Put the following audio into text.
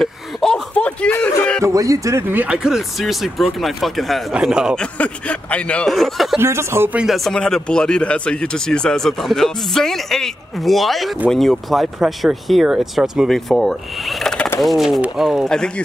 Oh, fuck you, dude! The way you did it to me, I could have seriously broken my fucking head. I know. I know. You're just hoping that someone had a bloodied head so you could just use that as a thumbnail. Zane ate what? When you apply pressure here, it starts moving forward. Oh, oh. I think you